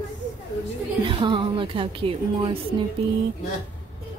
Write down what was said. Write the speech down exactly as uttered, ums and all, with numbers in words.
Oh, look how cute. More Snoopy.